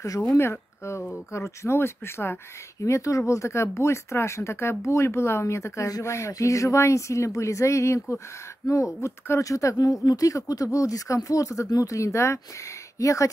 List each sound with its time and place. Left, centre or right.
0.0 s speech: left
0.5 s speech: left
2.8 s speech: left
8.6 s speech: left
9.0 s speech: left